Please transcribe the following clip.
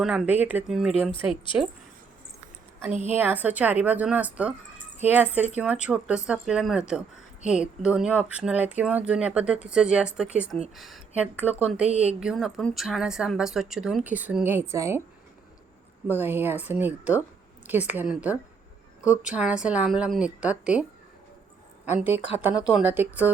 दोन आंबे घेतलेत मी मीडियम साईजचे आणि हे असं चारी बाजूनं असतं, हे असेल किंवा छोटंसं आपल्याला मिळतं, हे दोन्ही ऑप्शनल आहेत. किंवा जुन्या पद्धतीचं जे असतं खिसणी, ह्यातलं कोणतंही एक घेऊन आपण छान असा आंबा स्वच्छ धुवून खिसून घ्यायचा आहे. बघा, हे असं निघतं खिसल्यानंतर, खूप छान असं लांब लांब निघतात ते आणि ते खाताना तोंडात एक चव.